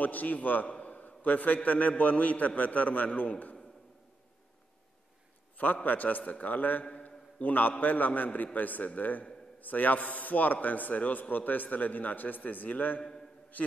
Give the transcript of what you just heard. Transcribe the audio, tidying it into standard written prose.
Nocivă, cu efecte nebănuite pe termen lung. Fac pe această cale un apel la membrii PSD să ia foarte în serios protestele din aceste zile și